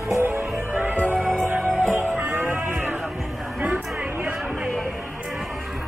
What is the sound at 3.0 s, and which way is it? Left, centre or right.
Music, centre.